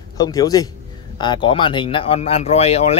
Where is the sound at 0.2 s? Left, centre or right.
Centre.